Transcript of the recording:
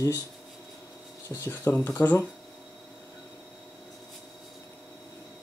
Здесь. Сейчас всех сторон покажу.